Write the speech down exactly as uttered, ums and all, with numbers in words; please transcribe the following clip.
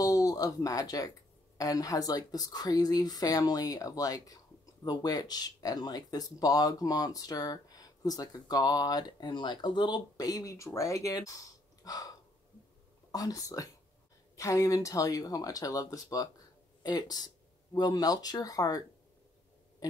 Full of magic and has like this crazy family of like the witch and like this bog monster who's like a god and like a little baby dragon. Honestly, can't even tell you how much I love this book. It will melt your heart.